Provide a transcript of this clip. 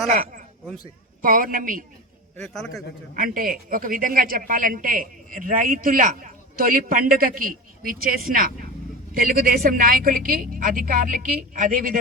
పౌర్ణమి అంటే ఒక విధంగా చెప్పాలంటే రైతుల తొలి పండుగకి విచ్చేసిన తెలుగుదేశం నాయకులకి, అధికారులకి, అదేవిధంగా.